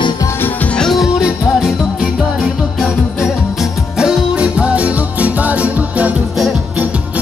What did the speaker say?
Everybody looking, body look at who's there. Everybody looking, body look at who's there.